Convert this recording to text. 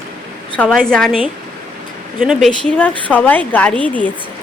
সবাই জানে, ওই জন্য বেশিরভাগ সবাই গাড়িই দিয়েছে।